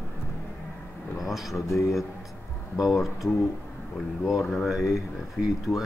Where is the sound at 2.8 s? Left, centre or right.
Centre.